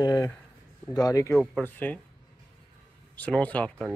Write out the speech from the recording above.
गाड़ी के ऊपर से स्नो साफ करने।